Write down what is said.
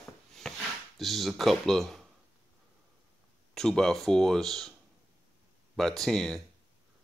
This is a couple of 2x4s by 10.